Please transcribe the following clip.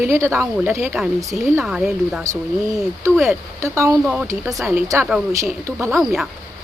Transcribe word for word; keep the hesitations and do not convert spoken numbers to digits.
လေးတစ်သောင်းကိုလက်ထဲကိုင်ပြီးဈေးလာတဲ့လူသာဆိုရင်သူ့ရဲ့တစ်သောင်းသောဒီပိုက်ဆံလေးကျပျောက်လို့ရှိရင်သူဘလောက်များ။